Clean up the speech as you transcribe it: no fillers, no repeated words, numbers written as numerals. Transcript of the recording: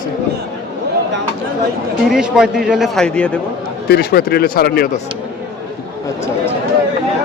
30-35 হলে ছাই দিয়ে দেবো। 30-35 হলে ছাড়ার নিয়ত আছে। আচ্ছা আচ্ছা।